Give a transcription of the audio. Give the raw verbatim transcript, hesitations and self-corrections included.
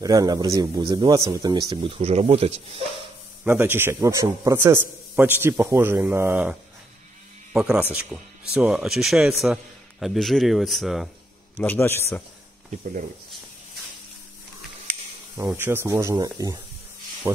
Реально абразив будет забиваться, в этом месте будет хуже работать. Надо очищать. В общем, процесс почти похожий на покрасочку. Все очищается, обезжиривается, наждачится и полируется. А вот сейчас можно и